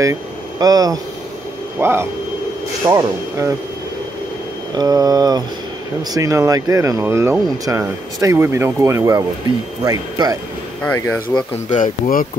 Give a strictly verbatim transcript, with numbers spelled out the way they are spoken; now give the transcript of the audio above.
Uh, wow. Startled. Uh, uh, haven't seen nothing like that in a long time. Stay with me. Don't go anywhere. I will be right back. All right, guys. Welcome back. Welcome.